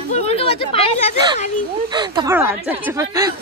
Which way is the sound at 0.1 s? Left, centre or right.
Centre.